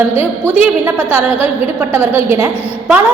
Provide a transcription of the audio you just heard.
புதிய விண்ணப்பதாரர்கள், விடுபட்டவர்கள் என பல.